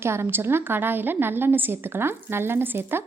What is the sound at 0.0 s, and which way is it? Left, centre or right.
A woman's voice, right.